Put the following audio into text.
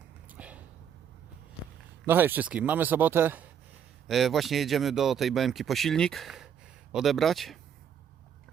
No hej wszystkim, mamy sobotę. Właśnie jedziemy do tej BMki po silnik odebrać.